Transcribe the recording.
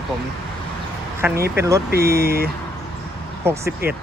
ผม คันนี้เป็นรถปี 61